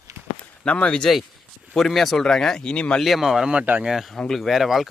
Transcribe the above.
நம்ம விஜய் பொறுமையாக சொல்கிறாங்க, இனி மல்லியம்மா வரமாட்டாங்க, அவங்களுக்கு வேறு வாழ்க்கை.